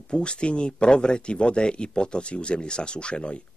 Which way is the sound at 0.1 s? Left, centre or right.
Left.